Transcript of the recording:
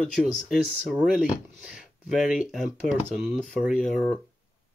Juice is really very important for your.